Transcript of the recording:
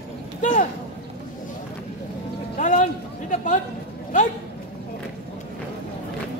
Jalan! Jalan di depan, gerak!